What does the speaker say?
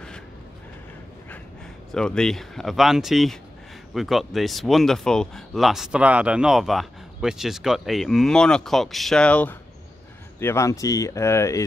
So the Avanti, we've got this wonderful La Strada Nova, which has got a monocoque shell. The Avanti is